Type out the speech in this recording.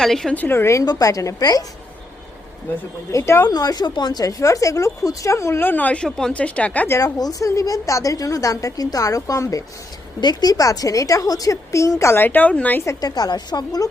Collection ছিল rainbow প্যাটার্নে। Price এটাও 950। ভিউয়ার্স, এগুলো খুচরা মূল্য 950 টাকা। যারা হোলসেল নেবেন তাদের জন্য দামটা কিন্তু আরও কমবে। দেখতেই পাচ্ছেন এটা হচ্ছে পিঙ্ক কালার, এটাও নাইস একটা কালার। সবগুলো।